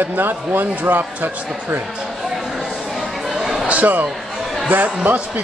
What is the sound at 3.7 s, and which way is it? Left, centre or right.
A man's voice, right.